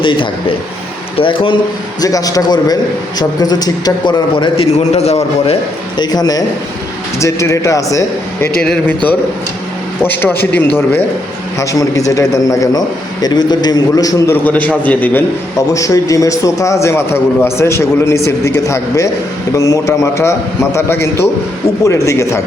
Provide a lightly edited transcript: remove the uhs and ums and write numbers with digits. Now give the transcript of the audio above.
থাকবে। তো এখন যে কাজটা করবেন, সব কিছু ঠিকঠাক করার পরে 3 ঘন্টা যাওয়ার পরে এইখানে যে ট্রেটা আছে, এই ট্রের ভিতর 88 ডিম ধরবে, হাঁস মুরগি যেটাই দেন না কেন, এর ভিতর ডিমগুলো সুন্দর করে সাজিয়ে দিবেন। অবশ্যই ডিমের চোখা যে মাথাগুলো আছে সেগুলো নিচের দিকে থাকবে এবং মোটা মাথাটা কিন্তু উপরের দিকে থাকবে।